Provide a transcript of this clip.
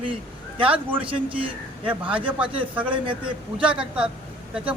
त्याच गोडसेंची हे भाजपाचे सगळे नेते पूजा करतात. त्याच्या.